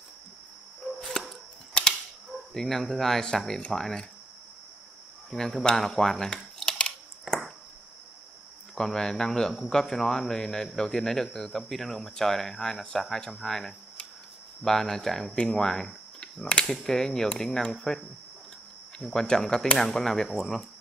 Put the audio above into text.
Tính năng thứ hai sạc điện thoại này. Tính năng thứ ba là quạt này. Còn về năng lượng cung cấp cho nó thì đầu tiên lấy được từ tấm pin năng lượng mặt trời này, hai là sạc 220 này, ba là chạy bằng pin ngoài. Nó thiết kế nhiều tính năng phết, nhưng quan trọng các tính năng có làm việc ổn không.